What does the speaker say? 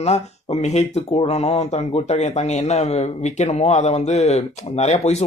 மிகைத்து கூறணும், தங்கிட்ட தங்க என்ன விற்கணுமோ அதை வந்து நிறைய பொய்.